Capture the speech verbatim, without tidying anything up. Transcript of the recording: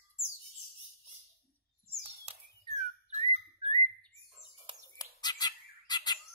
(no speech)